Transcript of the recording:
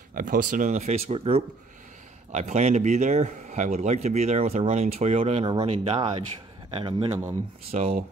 I posted it in the Facebook group. I plan to be there. I would like to be there with a running Toyota and a running Dodge at a minimum. So